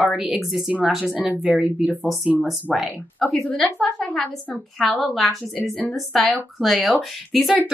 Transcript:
already existing lashes in a very beautiful, seamless way. Okay, so the next lash I have is from Cala Lashes. It is in the style Klao. These are